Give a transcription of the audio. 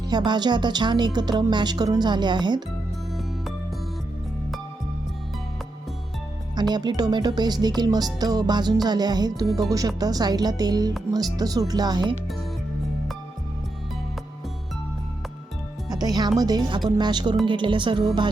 ह्या भाज्या आता छान एकत्र मॅश करून झाल्या आहेत आणि आपली टोमॅटो पेस्ट देखील मस्त भाजून झाले आहे. तुम्ही बघू शकता साईडला तेल मस्त सुटलं आहे. आता ह्यामध्ये आपण मॅश करून घेतलेल्या सर्व भाज्या.